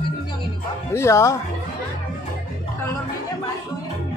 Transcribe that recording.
Yang ini, Pak. Iya. Telurnya baksonya.